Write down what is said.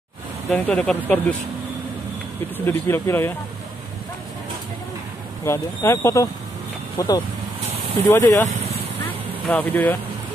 Dan itu ada kardus-kardus. Itu sudah dipilah-pilah ya. Nggak ada. Foto. Foto. Video aja ya. Nah, video ya.